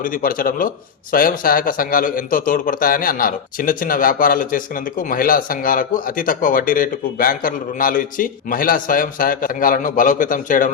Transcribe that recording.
అభివృద్ధి పరచడంలో స్వయం సహాయక సంఘాలు ఎంతో తోడ్పడతాయని అన్నారు. చిన్న చిన్న వ్యాపారాలు చేసుకునేందుకు మహిళా సంఘాలకు అతి తక్కువ వడ్డీ రేటుకు బ్యాంకర్లు రుణాలు ఇచ్చి మహిళా స్వయం సహాయక సంఘాలను బలోపేతం చేయడంలో.